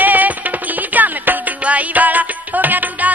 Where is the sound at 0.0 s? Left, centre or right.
Right.